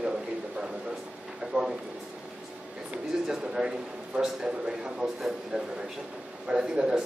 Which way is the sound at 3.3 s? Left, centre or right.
Centre.